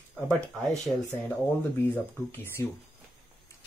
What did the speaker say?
But I shall send all the bees up to kiss you.